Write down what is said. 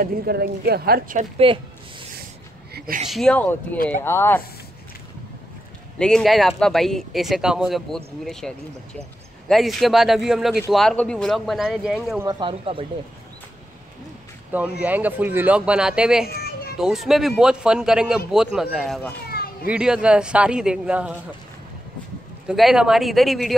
दिल करता है क्योंकि हर छत पे बच्चियाँ होती हैं यार। लेकिन गाइस आपका भाई ऐसे कामों से बहुत दूर है, शरीफ बच्चे हैं। गाइस इसके बाद अभी हम लोग इतवार को भी व्लॉग बनाने जाएंगे, उमर फारूक का बर्थडे, तो हम जाएंगे फुल व्लॉग बनाते हुए, तो उसमें भी बहुत फन करेंगे, बहुत मज़ा आएगा। वीडियो सारी देखना। तो गाइस हमारी इधर ही वीडियो।